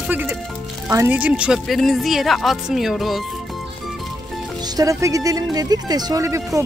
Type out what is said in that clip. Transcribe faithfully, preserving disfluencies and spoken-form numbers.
Gidip... Anneciğim çöplerimizi yere atmıyoruz. Şu tarafa gidelim dedik de şöyle bir problem.